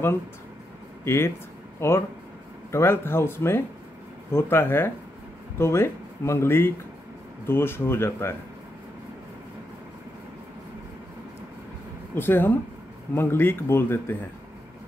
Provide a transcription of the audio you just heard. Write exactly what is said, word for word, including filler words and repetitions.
Seventh, eighth और twelfth house में होता है तो वे मंगलीक दोष हो जाता है, उसे हम मंगलीक बोल देते हैं।